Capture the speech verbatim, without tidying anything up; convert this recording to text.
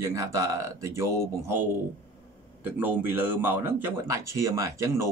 យើងហៅថាទៅយោបង្ហូរទឹកនោមពីលើមកហ្នឹងអញ្ចឹងវាដាច់ឈាមហើយអញ្ចឹងនោម។